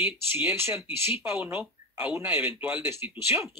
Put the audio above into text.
Si él se anticipa o no a una eventual destitución.